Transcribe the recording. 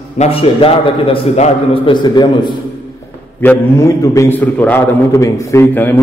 Na chegada aqui da cidade, nós percebemos que é muito bem estruturada, muito bem feita, né?